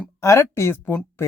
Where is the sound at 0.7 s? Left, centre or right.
Left.